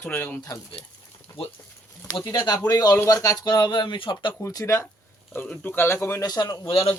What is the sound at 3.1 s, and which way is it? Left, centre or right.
Speech, left.